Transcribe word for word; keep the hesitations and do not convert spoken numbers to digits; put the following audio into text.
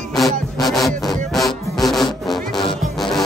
He got dreads, everything.